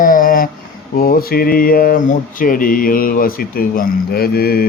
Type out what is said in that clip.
ஓ சிறிய முச்செடியில் வசித்து வந்தது.